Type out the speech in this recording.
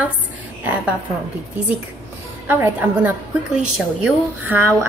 Eva from Peak Physique. Alright, I'm gonna quickly show you how